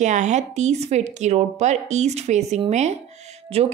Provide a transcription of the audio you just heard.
आए हैं 30 फीट की रोड पर ईस्ट फेसिंग में, जो।